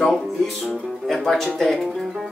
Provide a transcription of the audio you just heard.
Então, isso é parte técnica.